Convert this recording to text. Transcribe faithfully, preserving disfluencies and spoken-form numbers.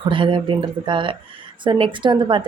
கூடாது அப்படின்றதுக்காக. So next வந்து பார்த்து.